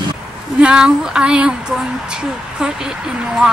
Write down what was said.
Now I am going to put it in water.